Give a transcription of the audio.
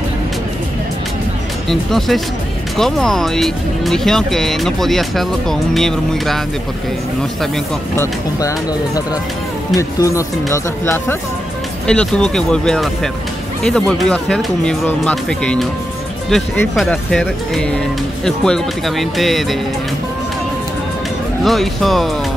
Entonces, ¿cómo? Y dijeron que no podía hacerlo con un miembro muy grande porque no está bien comparando las otras Neptunos en las otras plazas. Él lo tuvo que volver a hacer. Él lo volvió a hacer con un miembro más pequeño. Entonces él, para hacer el juego prácticamente lo hizo.